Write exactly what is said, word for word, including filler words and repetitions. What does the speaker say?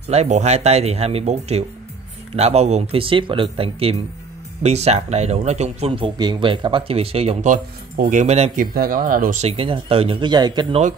Lấy bộ hai tay thì hai mươi bốn triệu, đã bao gồm phí ship và được tặng kèm pin sạc đầy đủ, nói chung full phụ kiện về các bác chỉ việc sử dụng thôi. Phụ kiện bên em kèm theo các bác là đồ xịn cái nha, từ những cái dây kết nối.